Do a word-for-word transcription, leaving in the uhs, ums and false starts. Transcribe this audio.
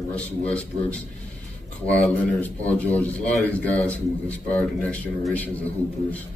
Russell Westbrooks, Kawhi Leonard's, Paul George's, a lot of these guys who've inspired the next generations of hoopers.